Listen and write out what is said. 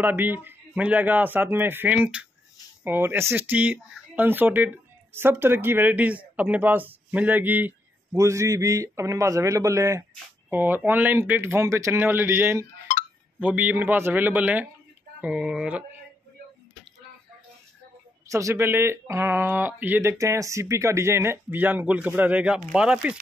भी मिल जाएगा, साथ में फेंट और SST unsorted सब तरह की वैरायटीज़ अपने पास मिल जाएगी। गोजरी भी अपने पास अवेलेबल है और ऑनलाइन प्लेटफॉर्म पे चलने वाले डिज़ाइन वो भी अपने पास अवेलेबल है। और सबसे पहले ये देखते हैं सीपी का डिज़ाइन है, वियान गोल्ड कपड़ा रहेगा, 12 पीस।